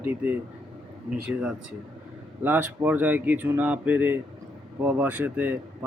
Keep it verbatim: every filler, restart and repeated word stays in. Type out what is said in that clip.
মাটিতে মিশে যাচ্ছে। লাস্ট পর্যায়ে কিছু না পেরে প্রবাসেতে।